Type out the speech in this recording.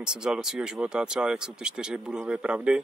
Si vzal do svého života, třeba jak jsou ty 4 Buddhovy pravdy.